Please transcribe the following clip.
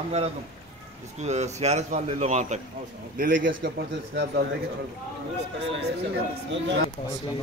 तुम इसको CRS वाले ले लो, वहाँ तक ले लेके इसके ऊपर से स्लैब डाल देके छोड़ दो।